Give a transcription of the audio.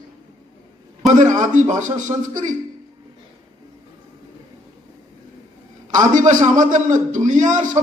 আমাদের আদি ভাষা সংস্কৃত। আদি ভাষা আমাদের না, দুনিয়ার সব।